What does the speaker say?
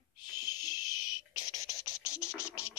Shh.